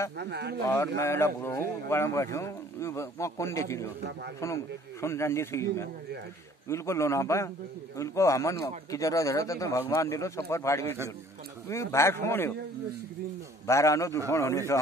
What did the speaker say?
और मैं बुढ़ो हूँ, बड़ा बैठे हूँ, वहाँ कौन देखी रहो सुनो सुन जान सुई में बिल्कुल लोना पर बिल्कुल हमन की जरूरत है तो भगवान दिलो सफर फाड़ भी भाई सुन्यो बाहिर आउनु दुश्मन हुनेछ।